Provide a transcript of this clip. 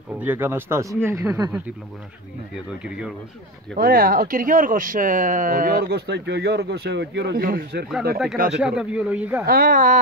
Διακαναστάσει. Ο Γιώργος δίπλα μπορεί να σου διηγηθεί εδώ, ο κύριος Γιώργος. Ωραία, ο κύριος Γιώργος. Ο Γιώργος και ο Γιώργος, ο κύριος Γιώργος έρχεται Κάνω τα κρασιά τα βιολογικά. Α,